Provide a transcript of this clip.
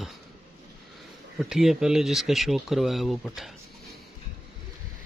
पट्टी है पहले जिसका शौक करवाया वो पट्टा।